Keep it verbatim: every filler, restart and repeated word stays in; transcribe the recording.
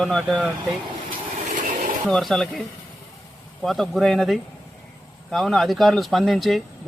ఉన్నటువంటి వర్షాలకి కోతకు గురైనది. కావున అధికారులు స్పందించి.